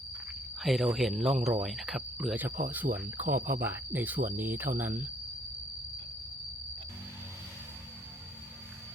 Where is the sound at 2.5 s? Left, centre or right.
Right.